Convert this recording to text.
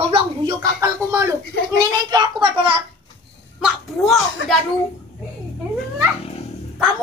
Goblok guyu kakal ku malu. Ngene iki aku padahal mak buah dadu. Kamu.